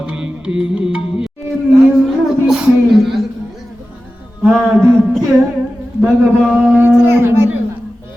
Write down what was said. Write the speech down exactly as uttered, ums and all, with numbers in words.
Aditya Bhagwan.